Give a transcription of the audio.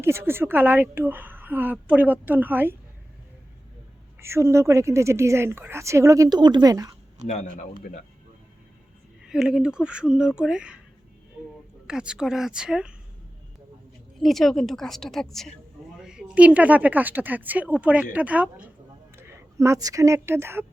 কিছু কিছু কালার একটু পরিবর্তন হয়। সুন্দর করে কিন্তু এই যে ডিজাইন করা আছে, এগুলো কিন্তু উঠবে না। না না না, উঠবে না। এগুলো কিন্তু খুব সুন্দর করে কাজ করা আছে। নিচেও কিন্তু কাজটা থাকছে, তিনটা ধাপে কাজটা থাকছে। উপরে একটা ধাপ, মাঝখানে একটা ধাপ।